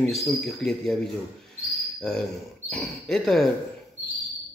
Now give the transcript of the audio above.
Стольких лет я видел. Это.